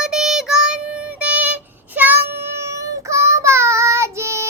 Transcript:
দিগন্তে শঙ্খ বাজে।